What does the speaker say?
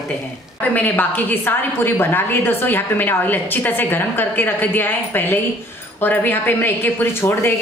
हैं। यहाँ पे मैंने बाकी की सारी पूरी बना ली है दोस्तों। यहाँ पे मैंने ऑयल अच्छी तरह से गर्म करके रख दिया है पहले ही, और अभी यहाँ पे मैंने एक एक पूरी छोड़ देंगे।